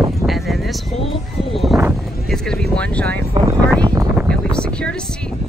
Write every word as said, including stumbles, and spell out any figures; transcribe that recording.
And then this whole pool is gonna be one giant foam party, and we've secured a seat.